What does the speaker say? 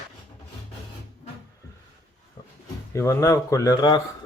І вона в кольорах.